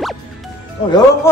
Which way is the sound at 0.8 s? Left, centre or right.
Centre.